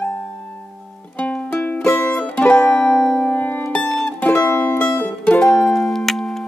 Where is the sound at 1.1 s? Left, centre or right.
Left.